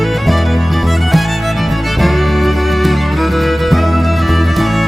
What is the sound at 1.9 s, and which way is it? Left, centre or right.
Music, centre.